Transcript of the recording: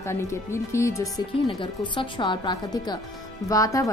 करने की अपील की, जिससे कि नगर को स्वच्छ और प्राकृतिक वातावरण।